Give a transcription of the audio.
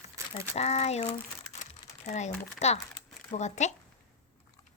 뭘까요? 별아, 이거 뭘까? 뭐 같아?